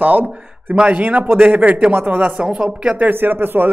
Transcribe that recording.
Saldo. Você imagina poder reverter uma transação só porque a terceira pessoa